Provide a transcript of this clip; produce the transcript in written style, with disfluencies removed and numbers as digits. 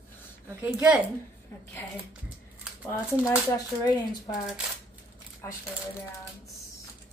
Okay, good. Okay. Well, that's a nice Astral Radiance pack. Astral Radiance.